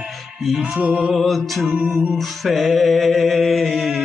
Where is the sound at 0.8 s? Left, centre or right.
Right.